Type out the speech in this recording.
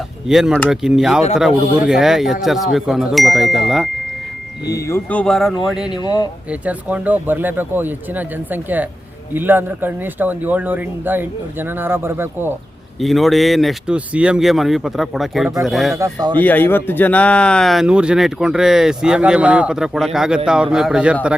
ಏನು ಮಾಡ್ಬೇಕು? ಇನ್ನು ಯಾವ ಥರ ಹುಡುಗರಿಗೆ ಎಚ್ಚರಿಸ್ಬೇಕು ಅನ್ನೋದು ಗೊತ್ತಾಯ್ತಲ್ಲ. ಈ ಯೂಟ್ಯೂಬರ ನೋಡಿ ನೀವು ಎಚ್ಚರಿಸ್ಕೊಂಡು ಬರಲೇಬೇಕು. ಹೆಚ್ಚಿನ ಜನಸಂಖ್ಯೆ ಇಲ್ಲ ಅಂದ್ರೆ ಕನಿಷ್ಠ ಒಂದು 700ರಿಂದ 800 ಜನನಾರ ಬರಬೇಕು. ಈಗ ನೋಡಿ, ನೆಕ್ಸ್ಟು ಸಿಎಂಗೆ ಮನವಿ ಪತ್ರ ಕೊಡಕ್ಕೆ ಹೇಳ್ತಿದ್ದಾರೆ. ಈ 50 ಜನ 100 ಜನ ಇಟ್ಕೊಂಡ್ರೆ ಸಿಎಂಗೆ ಮನವಿ ಪತ್ರ ಕೊಡೋಕ್ಕಾಗತ್ತಾ? ಅವ್ರ ಮೇಲೆ ಪ್ರೆಷರ್ ತರ.